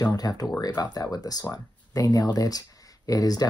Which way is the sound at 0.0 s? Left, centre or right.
Left.